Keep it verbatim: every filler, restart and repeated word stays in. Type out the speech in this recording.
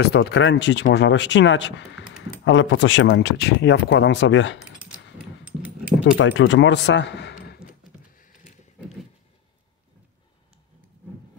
Jest to odkręcić, można rozcinać, ale po co się męczyć? Ja wkładam sobie tutaj klucz Morsa.